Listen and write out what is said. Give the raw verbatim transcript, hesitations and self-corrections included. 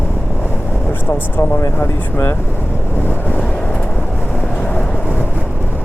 Już tą stroną jechaliśmy.